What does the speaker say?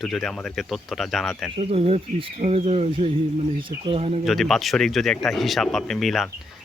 যদি আমাদেরকে তথ্যটা জানাতেন। সে তো ওইভাবে ফিক্সডভাবে তো মানে হিসাব করা হয় না। যদি বাৎসরিক যদি একটা হিসাব আপনি মিলান।